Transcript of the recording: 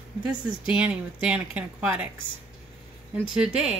This is Danny with Daniken Aquatics, and today